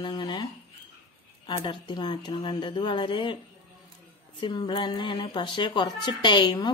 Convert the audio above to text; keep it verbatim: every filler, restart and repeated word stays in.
ഇങ്ങനെ അടർത്തി മാറ്റണം. കണ്ടത് വളരെ സിമ്പിൾ തന്നെയാണ്, പക്ഷെ കുറച്ച് ടൈം.